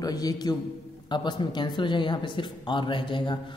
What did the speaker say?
और ये क्यूब आपस में कैंसिल हो जाएगा, यहाँ पे सिर्फ आर रह जाएगा।